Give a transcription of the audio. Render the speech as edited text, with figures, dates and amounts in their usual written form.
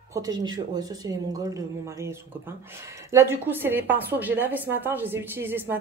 Protéger mes cheveux. Ouais, ça c'est les Mongols de mon mari et son copain. Là, du coup, c'est les pinceaux que j'ai lavés ce matin. Je les ai utilisés ce matin.